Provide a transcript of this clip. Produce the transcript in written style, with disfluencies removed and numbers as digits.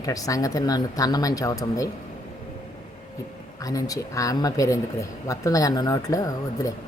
సంగతి నన్ను తన్నమంచి అవుతుంది. ఆ నుంచి ఆ అమ్మ పేరు ఎందుకులే, వస్తుంది కానీ నోట్లో వద్దులే.